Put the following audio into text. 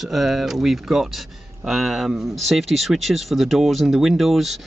We've got safety switches for the doors and the windows.